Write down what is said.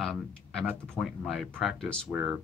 I'm at the point in my practice where